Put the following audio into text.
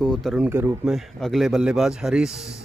तो तरुण के रूप में अगले बल्लेबाज हरीश।